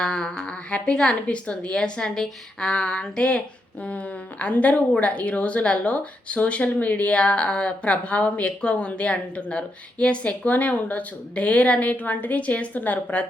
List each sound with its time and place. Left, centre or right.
0.0 s a woman's voice: centre; by 13.2 s left